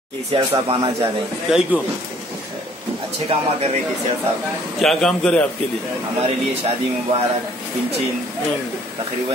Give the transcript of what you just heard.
केसीआर साहब आना चाह रहे हैं। क्या को? अच्छे काम कर रहे हैं केसीआर साहब। क्या काम करे आपके लिए? हमारे लिए शादी मुबारक, पिंचिन, तकरीबन।